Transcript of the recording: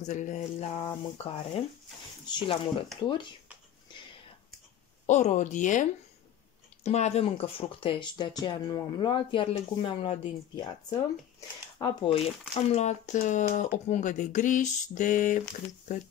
La mâncare și la murături. O rodie. Mai avem încă fructe și de aceea nu am luat, iar legume am luat din piață. Apoi am luat o pungă de griș de, cred că